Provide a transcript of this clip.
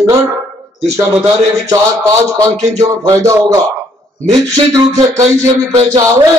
जिसका बता रहे हैं कि 4-5 कॉन्स्टिट्यूंसी में फायदा होगा, निश्चित रूप से कहीं से भी पैसा आवे।